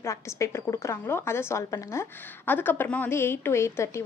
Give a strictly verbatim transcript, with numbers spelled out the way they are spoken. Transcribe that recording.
Practice paper கொடுக்குறாங்களோ அதை solve பண்ணுங்கள். அதுக்கப்புறமா வந்து eight to eight thirty.